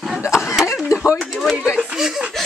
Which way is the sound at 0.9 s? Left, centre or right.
Left.